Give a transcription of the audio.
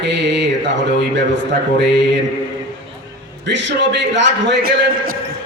তাহলে ওই ব্যবস্থা করেন। বিশ্বনবী রাগ হয়ে গেলেন।